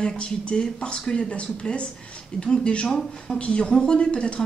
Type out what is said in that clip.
Réactivité, parce qu'il y a de la souplesse, et donc des gens qui ronronnaient peut-être un